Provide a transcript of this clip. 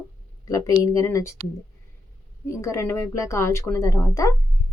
ఇలా ప్లెయిన్గానే నచ్చుతుంది. ఇంకా రెండు వైపులా కాల్చుకున్న తర్వాత.